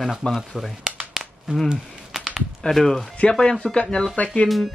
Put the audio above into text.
Enak banget sore. Aduh, siapa yang suka nyeletekin